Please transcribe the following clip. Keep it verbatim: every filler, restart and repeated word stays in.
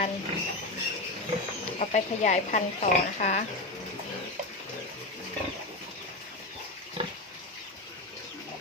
เอาไปขยายพันธุ์ต่อนะคะ